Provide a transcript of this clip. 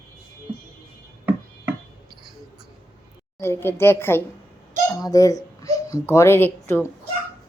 আপনাদেরকে দেখাই আমাদের ঘরের একটু।